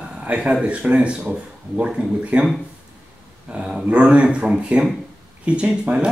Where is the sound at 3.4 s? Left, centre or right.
Centre.